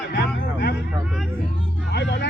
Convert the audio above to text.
เข้าตัวนี้เลย ไปบอลแรก